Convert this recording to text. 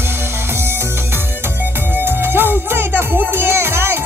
酒醉的蝴蝶，来。